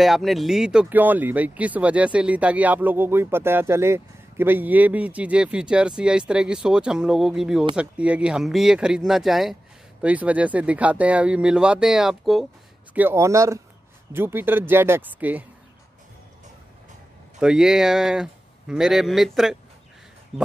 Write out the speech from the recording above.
आपने ली तो क्यों ली भाई, किस वजह से ली, ताकि आप लोगों को भी पता चले कि भाई ये भी चीज़ें, फीचर्स या इस तरह की सोच हम लोगों की भी हो सकती है कि हम भी ये ख़रीदना चाहें। तो इस वजह से दिखाते हैं, अभी मिलवाते हैं आपको इसके ऑनर जुपिटर ZX के। तो ये हैं मेरे मित्र।